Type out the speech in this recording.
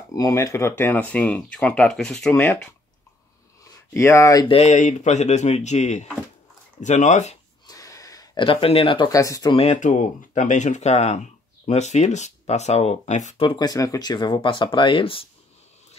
O momento que eu tô tendo assim de contato com esse instrumento. E a ideia aí do projeto 2019 é de aprendendo a tocar esse instrumento também junto com meus filhos, passar todo o conhecimento que eu tive, eu vou passar para eles.